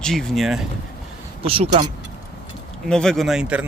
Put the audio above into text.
Dziwnie. Poszukam nowego na internecie.